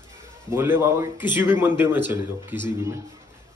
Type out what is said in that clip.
भोले बाबा के किसी भी मंदिर में चले जाओ, किसी भी में।